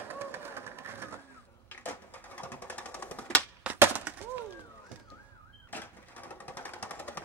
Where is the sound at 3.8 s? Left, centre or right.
Right.